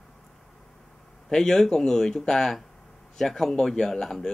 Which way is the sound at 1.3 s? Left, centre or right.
Centre.